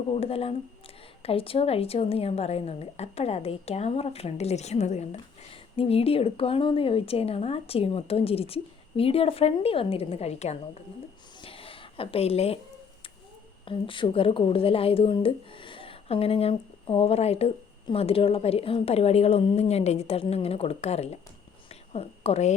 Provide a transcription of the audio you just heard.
കൂടുതലാണ്. കഴിച്ചോ കഴിച്ചോ എന്ന് ഞാൻ പറയുന്നുണ്ട്. അപ്പോഴതേ ക്യാമറ ഫ്രണ്ടിലിരിക്കുന്നത് കണ്ട് നീ വീഡിയോ എടുക്കുവാണോ എന്ന് ചോദിച്ചതിനാണ് ആ ചിരി മൊത്തവും ചിരിച്ച് വീഡിയോയുടെ ഫ്രണ്ടിൽ വന്നിരുന്ന് കഴിക്കാൻ നോക്കുന്നത്. അപ്പോൾ ഇല്ലേ, ഷുഗർ കൂടുതലായതുകൊണ്ട് അങ്ങനെ ഞാൻ ഓവറായിട്ട് മധുരമുള്ള പരിപാടികളൊന്നും ഞാൻ രഞ്ജിത്തേട്ടന് അങ്ങനെ കൊടുക്കാറില്ല. കുറേ.